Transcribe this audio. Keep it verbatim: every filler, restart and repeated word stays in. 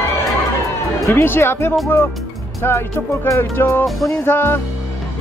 규빈 씨 앞에 보고요. 자, 이쪽 볼까요? 이쪽 손인사.